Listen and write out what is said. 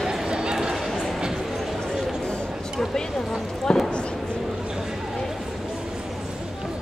Tu peux payer de 23.